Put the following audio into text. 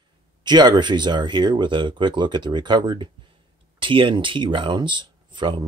Geography Czar here with a quick look at the recovered TNT rounds from